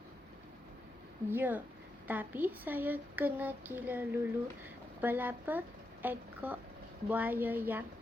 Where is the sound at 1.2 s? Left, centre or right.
Centre.